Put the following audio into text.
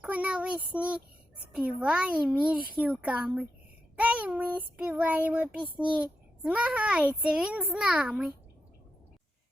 Навесні співає між гілками. Та й ми співаємо пісні, змагається він з нами.